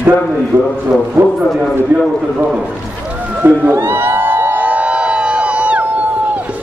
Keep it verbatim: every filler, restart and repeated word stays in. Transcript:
Witamy i gorąco pozdrawiamy biało-czerwonych. Szczęść Boże.